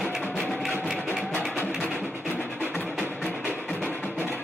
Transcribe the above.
(no speech)